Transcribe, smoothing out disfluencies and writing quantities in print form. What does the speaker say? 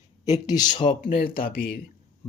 একটি স্বপ্নের তাবির।